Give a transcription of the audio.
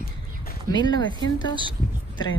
1930.